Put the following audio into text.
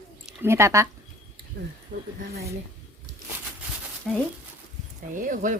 มีตาปะ ลูกเป็นอะไรเนี่ย ไหน ใส่โอ้ย